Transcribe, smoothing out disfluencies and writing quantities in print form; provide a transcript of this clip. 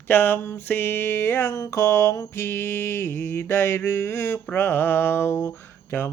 จำเสียงของพี่ได้หรือเปล่า จำ